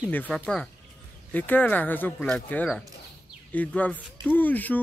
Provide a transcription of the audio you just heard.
Qui ne va pas? Et quelle est la raison pour laquelle ils doivent toujours